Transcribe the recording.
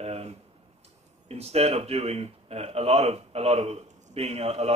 Instead of doing a lot of being a lot.